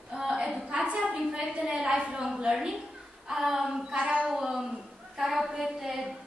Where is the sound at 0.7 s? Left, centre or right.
Right.